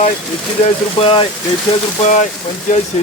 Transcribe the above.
41 रुपये, 42 रुपये, 45.